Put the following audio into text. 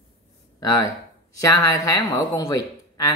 Rồi, sau 2 tháng mỗi con vịt ăn.